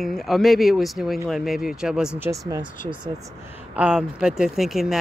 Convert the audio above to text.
Or maybe it was New England, maybe it wasn't just Massachusetts, but they're thinking that.